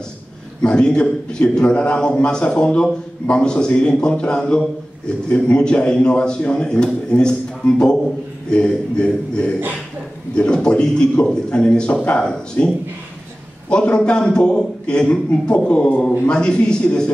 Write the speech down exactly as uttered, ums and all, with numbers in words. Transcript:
Más bien que si exploráramos más a fondo, vamos a seguir encontrando este, mucha innovación en, en ese campo eh, de, de, de los políticos que están en esos cargos, ¿sí? Otro campo que es un poco más difícil es